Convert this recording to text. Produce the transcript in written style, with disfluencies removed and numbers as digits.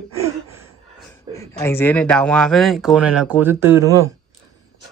Anh dế này đào hoa phết đấy, cô này là cô thứ tư đúng không?